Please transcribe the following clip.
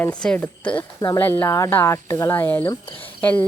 എടുത്ത് നമ്മളെല്ലാ ഡാട്ടുകളായാലും.